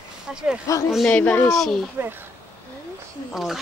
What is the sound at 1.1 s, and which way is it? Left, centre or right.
Speech, left.